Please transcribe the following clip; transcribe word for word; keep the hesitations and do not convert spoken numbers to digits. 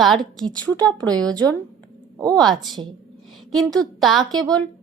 তার কিছুটা প্রয়োজন ও আছে, কিন্তু তা কেবল।